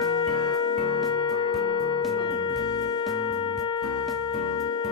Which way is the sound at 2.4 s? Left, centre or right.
Centre.